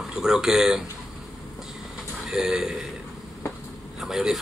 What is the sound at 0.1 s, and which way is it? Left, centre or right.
Speech, centre.